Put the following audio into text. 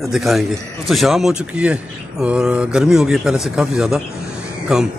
दिखाएंगे। तो शाम हो चुकी है और गर्मी हो गई है पहले से काफ़ी ज़्यादा कम।